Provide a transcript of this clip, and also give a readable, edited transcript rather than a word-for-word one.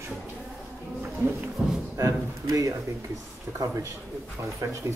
For me, I think is the coverage by the French.